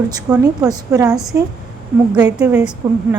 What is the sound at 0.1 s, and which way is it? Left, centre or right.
A woman's voice, centre.